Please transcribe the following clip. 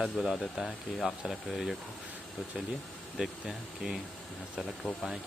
बता देता है कि आप सेलेक्ट हो रिजेक्ट हो। तो चलिए देखते हैं कि यहाँ सेलेक्ट हो पाएँ।